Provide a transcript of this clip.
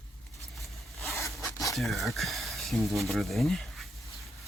Так, всім добрий день.